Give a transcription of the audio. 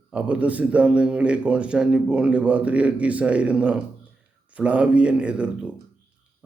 അബദ്ധ സിദ്ധാന്തങ്ങളെ കോൺസ്റ്റാന്റിനോപ്പിളിലെ പാത്രിയർക്കീസായിരുന്ന ഫ്ലാവിയൻ എതിർത്തു.